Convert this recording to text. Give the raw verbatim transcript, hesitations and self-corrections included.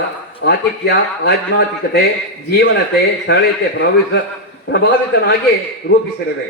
ಆತಿಥ್ಯ, ಆಧ್ಯಾತ್ಮಿಕತೆ, ಜೀವನತೆ, ಸರಳತೆ ಪ್ರಭಾವಿತ ಪ್ರಭಾವಿತನಾಗಿ ರೂಪಿಸಿರುವೆ.